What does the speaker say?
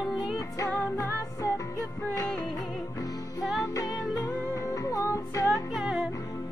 Only time I set you free. Help me live once again.